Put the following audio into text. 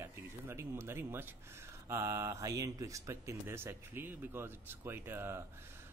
Applications. Nothing much high end to expect in this actually, because it's quite a